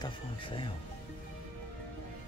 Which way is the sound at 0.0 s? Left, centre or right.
Centre.